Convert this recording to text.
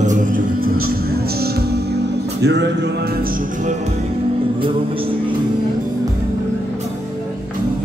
I loved you at first glance. You read your lines so cleverly and never missed a cue.